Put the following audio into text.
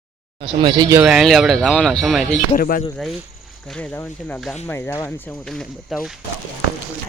સમય થઈ ગયો હવે, એટલે આપણે જવાનો સમય થઈ ગયો. ઘર બાજુ જઈ, ઘરે જવાનું છે ને ગામમાં જવાનું છે, હું તમને બતાવું.